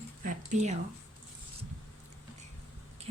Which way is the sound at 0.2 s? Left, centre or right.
Right.